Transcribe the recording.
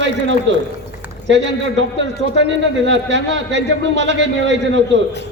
मिळवायचं नव्हतं. त्याच्यानंतर डॉक्टर चोथानींना दिला, त्यांना त्यांच्याकडून मला काही मिळवायचं नव्हतं.